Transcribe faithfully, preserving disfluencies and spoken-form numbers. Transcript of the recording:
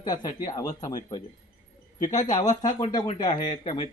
त्यासाठी अवस्था माहीत पाहिजे. पिकाच्या अवस्था कोणत्या कोणत्या आहेत त्या माहीत.